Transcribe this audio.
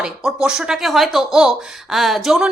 ওর পোষ্যটাকে হয়তো ও যৌন।